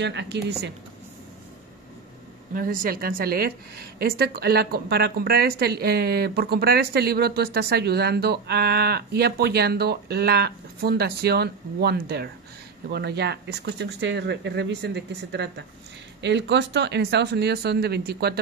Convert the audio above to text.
Aquí dice, no sé si alcanza a leer, por comprar este libro tú estás ayudando y apoyando la Fundación Wonder. Y bueno, ya es cuestión que ustedes revisen de qué se trata. El costo en Estados Unidos son de 24.